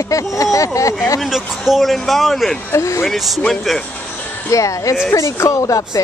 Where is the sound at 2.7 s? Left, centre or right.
Left.